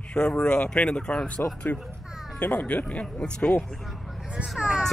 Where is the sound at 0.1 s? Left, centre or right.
Centre.